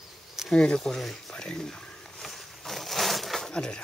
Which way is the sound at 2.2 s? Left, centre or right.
Centre.